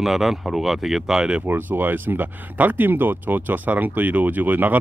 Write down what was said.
원활한 하루가 되겠다 이래 볼 수가 있습니다. 닭띠임도 좋죠. 사랑도 이루어지고.